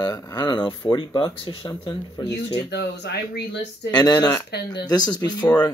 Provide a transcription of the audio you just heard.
I don't know, $40 or something for the two. You did those. I relisted And then just pendants. This is before.